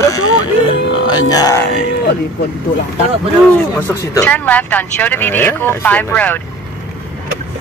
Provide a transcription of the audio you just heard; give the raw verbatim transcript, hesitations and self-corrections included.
Masuk situ. Turn left on Chotavidiyakul five Road.